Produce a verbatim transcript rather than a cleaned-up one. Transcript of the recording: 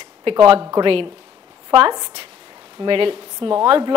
Peacock green. First middle small.